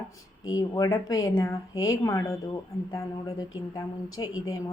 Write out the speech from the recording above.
ಈ ಒಡಪೆಯನ್ನು ಹೇಗೆ ಮಾಡೋದು ಅಂತ ನೋಡೋದಕ್ಕಿಂತ ಮುಂಚೆ ಇದೇ.